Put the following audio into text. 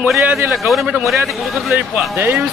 மரியாதை இல்லை, கவர்மெண்ட் மரியாதை கொடுக்கறதில்ல. இப்போ தயவு.